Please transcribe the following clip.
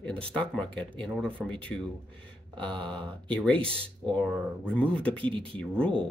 In the stock market, in order for me to erase or remove the PDT rule.